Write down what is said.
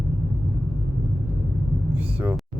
Все.